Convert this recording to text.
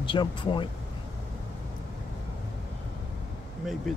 Jump point. Maybe.